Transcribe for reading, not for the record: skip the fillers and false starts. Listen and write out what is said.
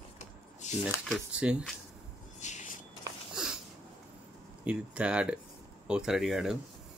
Next వచ్చి ఇది third ఒకసారి అడిగాడు.